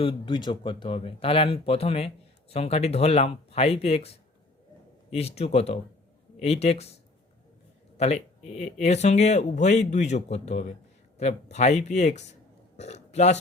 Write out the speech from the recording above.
দুই যোগ করতে হবে। তাহলে আমি প্রথমে সংখ্যাটি ধরলাম 5x is to কত? 8x। তাহলে এর সঙ্গে উভয়ই দুই যোগ করতে হবে। তাহলে 5x plus